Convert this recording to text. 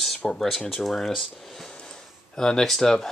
Support breast cancer awareness. Next up,